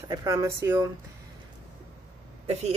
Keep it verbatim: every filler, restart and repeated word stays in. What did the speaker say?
I promise you. If you